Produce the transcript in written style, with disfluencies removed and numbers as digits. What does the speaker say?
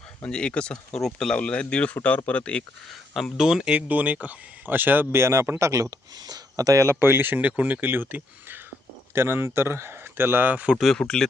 म्हणजे एकच रोपटं लावलेलं आहे. 1.5 फुटावर परत एक, 2 1 2 1 अशा बियाणं आपण टाकलं होतं. आता याला पहिली शेंडे खुडणी केली होती, त्यानंतर त्याला फुटवे फुटले.